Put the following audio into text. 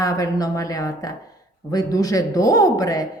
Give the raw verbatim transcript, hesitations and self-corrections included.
Правильно, малята, ви дуже добре.